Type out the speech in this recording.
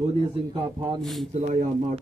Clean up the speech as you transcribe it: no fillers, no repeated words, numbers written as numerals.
Tuni jingkah phat hin hiche laiya.